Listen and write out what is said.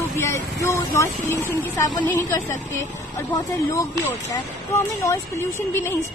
भी है जो नॉइज़ पोल्यूशन के साथ वो नहीं कर सकते और बहुत सारे लोग भी होते हैं, तो हमें नॉइज़ पोल्यूशन भी नहीं।